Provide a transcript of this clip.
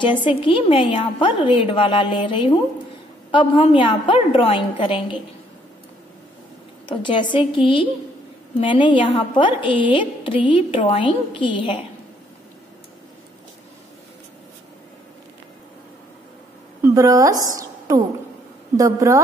जैसे कि मैं यहाँ पर रेड वाला ले रही हूँ। अब हम यहाँ पर ड्राइंग करेंगे। तो जैसे कि मैंने यहाँ पर एक ट्री ड्राइंग की है। Brush tool. The brush